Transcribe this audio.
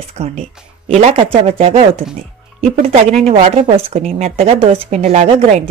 చేసుకోండి. ఇలా కచ్చాపచ్చాగా అవుతుంది. ఇప్పుడు తగినన్ని వాటర్ పోసుకుని మెత్తగా దోశ పిండిలాగా గ్రైండ్.